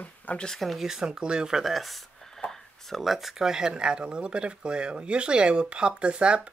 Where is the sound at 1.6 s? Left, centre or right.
Centre.